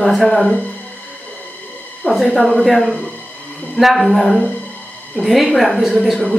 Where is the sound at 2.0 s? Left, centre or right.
Left.